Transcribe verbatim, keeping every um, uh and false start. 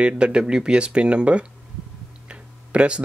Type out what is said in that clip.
The W P S pin number. Press